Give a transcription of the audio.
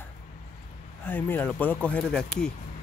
Ay, mira, lo puedo coger de aquí.